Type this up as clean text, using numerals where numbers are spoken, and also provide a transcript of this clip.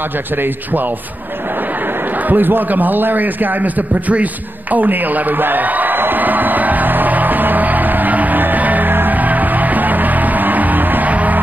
Projects at age 12. Please welcome hilarious guy, Mr. Patrice O'Neal, everybody.